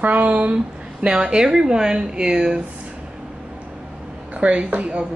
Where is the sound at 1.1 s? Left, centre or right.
Centre.